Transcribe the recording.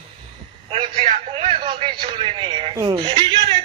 Mudia, uwẹ ghe ọghe Iyore ni, eh? Iyore